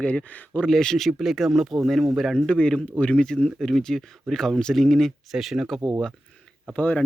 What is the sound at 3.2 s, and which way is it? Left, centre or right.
Speech, centre.